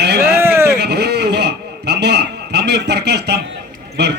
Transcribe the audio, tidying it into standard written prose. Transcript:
थांबवा, थांबवा, थांबव प्रकाश, थांब. बर.